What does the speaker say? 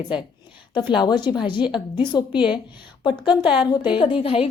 आहे. तर फ्लावरची भाजी अगदी सोपी आहे, पटकन तयार होते. कधी घाई.